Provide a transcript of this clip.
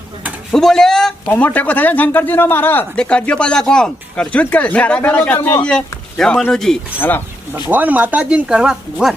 શું બોલે? કોમો ટેકો થઈ જાય ને શંકરજી નો મારા. તે કરજો પાછા કોમ. કરશું જ કરે. સારા બેરા કરશે. હે મનુજી. હાલો. ભગવાન માતાજીને કરવા કુંવર.